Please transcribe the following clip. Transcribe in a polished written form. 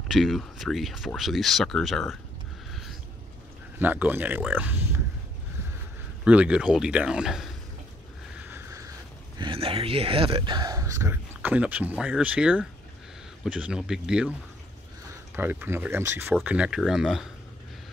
2, 3, 4. So these suckers are not going anywhere. Really good holdy down. And there you have it. Just got to clean up some wires here, which is no big deal. Probably put another MC4 connector on the